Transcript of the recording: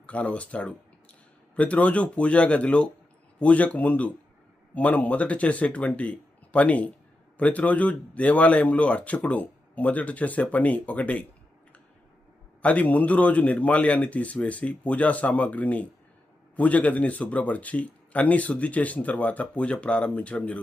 కానవస్తాడు. ప్రతిరోజు పూజా గదిలో పూజకు ముందు మనం మొదట చేసేటువంటి పని, ప్రతిరోజు దేవాలయంలో అర్చకుడు మొదట చేసే పని ఒకటే. అది ముందు రోజు నిర్మాల్యాన్ని తీసివేసి పూజా సామాగ్రిని, పూజ గదిని శుభ్రపరిచి అన్నీ శుద్ధి చేసిన తర్వాత పూజ ప్రారంభించడం జరుగుతుంది.